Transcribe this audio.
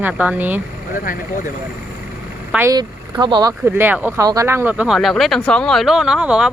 ค่ะตอนนี้ เขาจะไทยไม่โคตรเดี๋ยวมา ไปเขาบอกว่าขึ้นแล้วโอ้เขาก็ล่างรถไปหอดแล้วก็เลยตั้ง200โลเนาะเขาบอกว่า